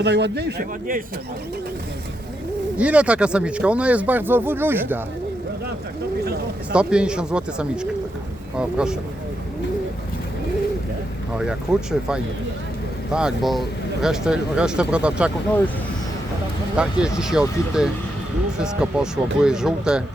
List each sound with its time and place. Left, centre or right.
0.0 s speech: right
2.7 s speech: centre
6.2 s speech: right
6.7 s speech: centre
11.3 s speech: centre
16.7 s speech: centre